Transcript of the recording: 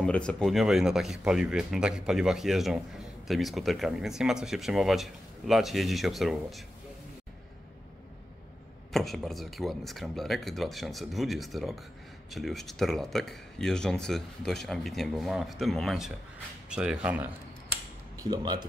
Ameryce Południowej na takich paliwach jeżdżą tymi skuterkami, więc nie ma co się przejmować, lać, jeździć i obserwować. Proszę bardzo, jaki ładny scramblerek, 2020 rok, czyli już czterolatek, jeżdżący dość ambitnie, bo ma w tym momencie przejechane kilometrów.